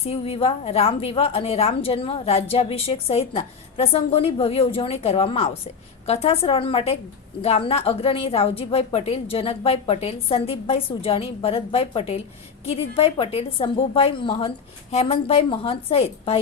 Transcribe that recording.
શિવ વિવાહ, રામ વિવાહ અને રામ જન્મ, રાજ્યાભિષેક સહિતના પ્રસંગોની ભવ્ય ઉજવણી કરવામાં આવશે. કથા શ્રવણ માટે ગામના અગ્રણી રાવજીભાઈ પટેલ, જનકભાઈ પટેલ, સંદીપભાઈ સુજાણી, ભરતભાઈ પટેલ, કિરીટભાઈ પટેલ, શંભુભાઈ મહંત, હેમંતભાઈ મહંત સહિત ભાઈ.